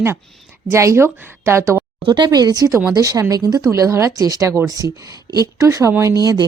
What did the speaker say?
না। যাই হোক, তা যতটা পেরেছি তোমাদের সামনে কিন্তু তুলে ধরার চেষ্টা করছি, একটু সময় নিয়ে।